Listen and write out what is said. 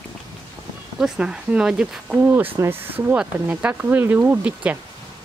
Вкусно? Медик вкусный, с сотами, как вы любите.